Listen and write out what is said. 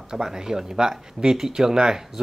Các bạn hãy hiểu như vậy. Vì thị trường này.